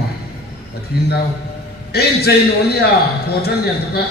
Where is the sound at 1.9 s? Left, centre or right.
Left.